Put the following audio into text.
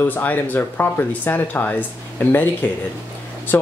Those items are properly sanitized and medicated. So